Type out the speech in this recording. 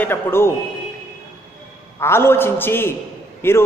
ఆలోచించి మీరు.